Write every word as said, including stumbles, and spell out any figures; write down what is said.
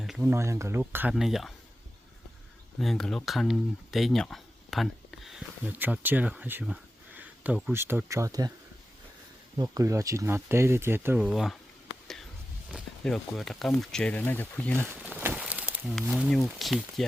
Lúc nó yang cái lúc khăn này vậy, yang cái lúc khăn tế nhỏ khăn rồi cho chia rồi hay mà tàu cũng tàu cho thế lúc cứ là chỉ nó tế thì tàu à thế là của tất cả một chế là nó cho phụ nè nó nhiều khi.